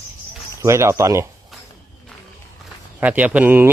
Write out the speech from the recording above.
สวยแล้วตอนนี้ หาเทียเพิ่น